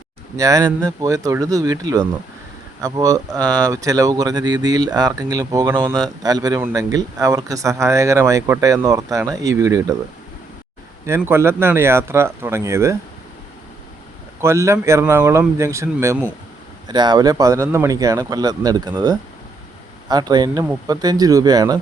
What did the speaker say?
ഞാനിന്ന് പോയി തൊഴുത് വീട്ടിൽ വന്നു. അപ്പോൾ ചിലവ് കുറഞ്ഞ രീതിയിൽ ആർക്കെങ്കിലും പോകണമെന്ന് താല്പര്യമുണ്ടെങ്കിൽ അവർക്ക് സഹായകരമായിക്കോട്ടെ എന്നോർത്താണ് ഈ വീഡിയോ ഇട്ടത്. ഞാൻ കൊല്ലത്തുനിന്നാണ് യാത്ര തുടങ്ങിയത്. കൊല്ലം എറണാകുളം ജംഗ്ഷൻ മെമു രാവിലെ 11 മണിക്കാണ് കൊല്ലത്ത് നിന്ന് എടുക്കുന്നത്. ആ ട്രെയിനിന് 35 രൂപയാണ്.